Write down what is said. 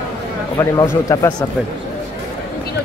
On va les manger au tapas après.